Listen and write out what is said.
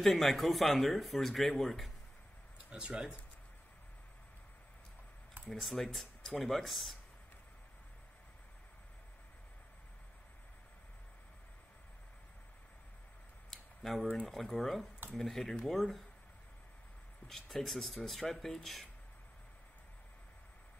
Thank my co-founder for his great work. That's right. I'm gonna select 20 bucks. Now we're in Algora. I'm gonna hit reward, which takes us to a Stripe page.